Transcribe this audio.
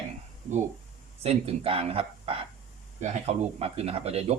รูปเส้นกึ่งกลางนะครับ ปากเพื่อให้เข้ารูปมากขึ้นนะครับ เราจะยก